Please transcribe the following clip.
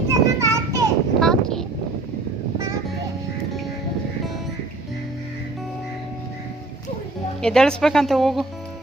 ಎದ್ದೇಳಿಸ್ಬೇಕಂತ ಹೋಗು.